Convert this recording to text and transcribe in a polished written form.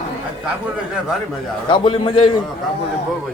કાબુલી છે, ભારી મજા આવે. કાબુલી મજા આવી. કાબુલી બહુ.